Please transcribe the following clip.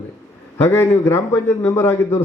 ಹಾಗಾಗಿ ನೀವು ಗ್ರಾಮ ಪಂಚಾಯತ್ ಮೆಂಬರ್ ಆಗಿದ್ದವರು.